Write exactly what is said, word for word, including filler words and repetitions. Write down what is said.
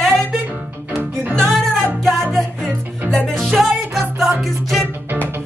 Baby, you know that I got the hits. Let me show you 'cause talk is cheap.